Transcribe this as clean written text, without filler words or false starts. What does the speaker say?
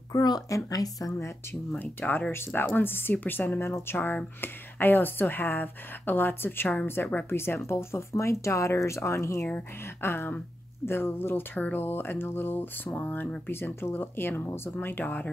Girl, and I sung that to my daughter. So that one's a super sentimental charm. I also have lots of charms that represent both of my daughters on here. The little turtle and the little swan represent the little animals of my daughter.